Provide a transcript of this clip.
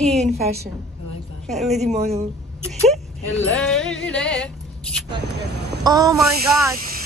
In fashion. I like that. Lady model. Hello. Oh my God.